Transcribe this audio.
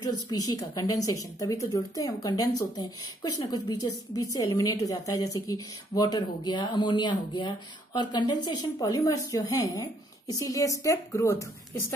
Species का condensation, तभी तो जुड़ते हैं, वो कंडेंस होते हैं, कुछ ना कुछ बीच से एलिमिनेट हो जाता है, जैसे कि वाटर हो गया, अमोनिया हो गया। और कंडेंसेशन पॉलीमर्स जो हैं, इसीलिए स्टेप ग्रोथ इस।